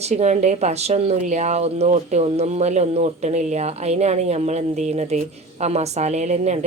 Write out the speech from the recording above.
വെച്ചുകൊണ്ട് പശൊന്നുമില്ല, ഒന്നും ഒന്നുമ്മലൊന്നും ഒട്ടണില്ല. അതിനാണ് നമ്മൾ എന്ത് ചെയ്യണത്, ആ മസാലയിൽ തന്നെ.